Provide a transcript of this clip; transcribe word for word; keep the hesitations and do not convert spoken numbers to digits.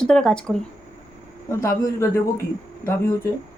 ধরে কাজ করি। দাবি হয়েছে, তা দেবো কি? দাবি হয়েছে।